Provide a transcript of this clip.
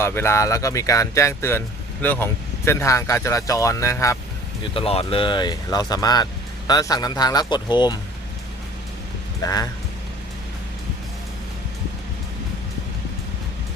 ลอดเวลาแล้วก็มีการแจ้งเตือนเรื่องของเส้นทางการจราจรนะครับ อยู่ตลอดเลย เราสามารถถ้าสั่งนำทางแล้วกด home นะ